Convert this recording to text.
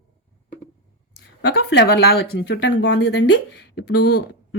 ఒక ఫ్లవర్ లాగా వచ్చింది. చూడటానికి బాగుంది కదండి. ఇప్పుడు.